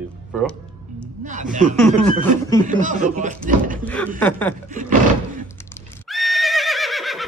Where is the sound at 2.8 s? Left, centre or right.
Right.